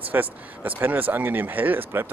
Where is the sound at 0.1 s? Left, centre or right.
Right.